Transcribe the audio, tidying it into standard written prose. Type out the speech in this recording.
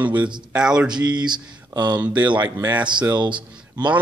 With allergies, they're like mast cells.